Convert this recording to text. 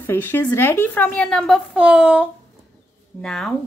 Fish is ready from your number 4. Now